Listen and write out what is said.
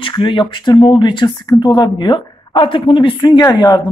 Çıkıyor. Yapıştırma olduğu için sıkıntı olabiliyor. Artık bunu bir sünger yardımıyla